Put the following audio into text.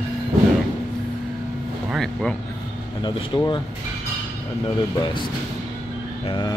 So, all right, well, another store, another bust.